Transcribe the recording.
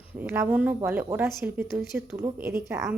লাবণ্য বলে, ওরা সেলফি তুলছে তুলুক, এদিকে আমি।